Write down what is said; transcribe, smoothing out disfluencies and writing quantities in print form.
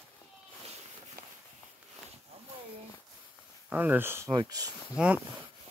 On this like swamp.